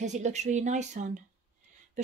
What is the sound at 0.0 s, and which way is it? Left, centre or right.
Speech, right.